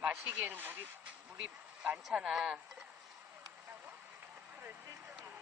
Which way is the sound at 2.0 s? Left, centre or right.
Centre.